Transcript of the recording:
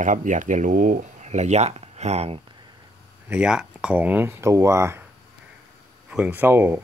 ครับอยากจะรู้ระยะห่าง ระยะของตัว เฟืองโซ่